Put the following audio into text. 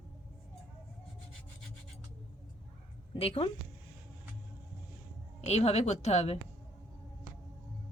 দেখুন, এইভাবে করতে হবে।